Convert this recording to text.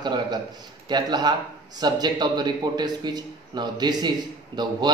करावे लागतात. त्यातला हा subject of the reported speech. Now this is the verb.